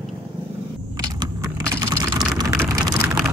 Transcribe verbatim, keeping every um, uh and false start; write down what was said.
(no speech)